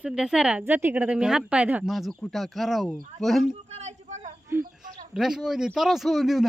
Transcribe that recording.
सध्या सरा जा तिकडं, तुम्ही हात पाय धुवा. माझं कुठा करावं पण रेशमा त्रास होऊन देऊ.